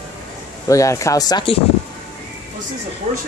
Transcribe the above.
We got a Kawasaki. What's this, a Porsche?